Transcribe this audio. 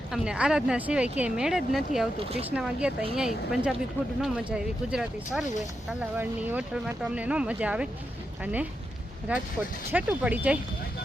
અમને આરાધના સિવાય ક્યાંય મેળ જ નથી આવતું. કૃષ્ણામાં ગયા હતા, અહીંયા પંજાબી ફૂડ ન મજા આવી, ગુજરાતી સારું હોય. કાલાવાડની હોટલમાં તો અમને ન મજા આવે અને રાજકોટ છેટું પડી જાય.